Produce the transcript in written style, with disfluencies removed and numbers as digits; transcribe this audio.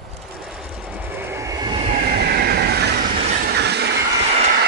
(no speech)